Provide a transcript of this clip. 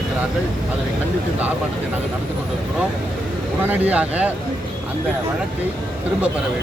இருக்கிறார்கள். அதனை கண்டித்து இந்த ஆர்ப்பாட்டத்தை நாங்கள் நடத்தி கொண்டிருக்கிறோம். உடனடியாக அந்த வழக்கை திரும்ப பெற வேண்டும்.